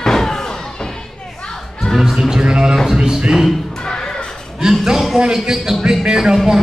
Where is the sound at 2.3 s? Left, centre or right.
Centre.